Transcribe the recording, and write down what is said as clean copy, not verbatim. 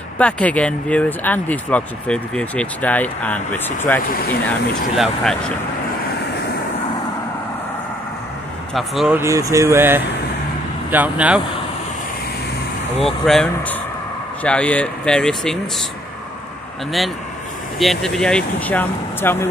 Back again, viewers, Andy's Vlogs and Food Reviews here today, and we're situated in our mystery location. So for all of you who don't know, I walk round, show you various things, and then at the end of the video you can tell me.